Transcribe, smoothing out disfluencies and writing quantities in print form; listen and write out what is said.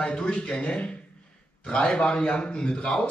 Durchgänge, drei Varianten mit raus.